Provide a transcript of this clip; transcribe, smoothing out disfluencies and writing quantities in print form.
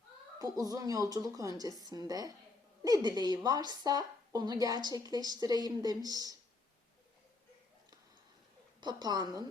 Bu uzun yolculuk öncesinde ne dileği varsa onu gerçekleştireyim demiş. Papağanın